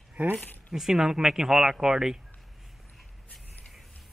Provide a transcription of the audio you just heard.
Hã? Me ensinando como é que enrola a corda aí.